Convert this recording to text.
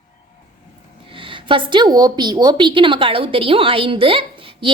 First ஓபிக்கு நமக்கு அளவு தெரியும் 5.